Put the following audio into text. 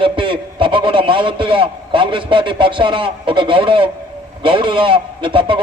చెప్పి తప్పకుండా మా వంతుగా కాంగ్రెస్ పార్టీ పక్షాన ఒక గౌడుగా నేను తప్పకుండా.